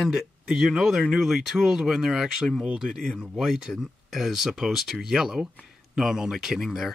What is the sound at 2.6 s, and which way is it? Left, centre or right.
Speech, centre.